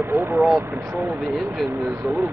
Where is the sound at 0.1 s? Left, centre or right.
Right.